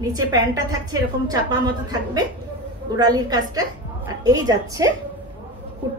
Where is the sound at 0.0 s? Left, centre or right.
Centre.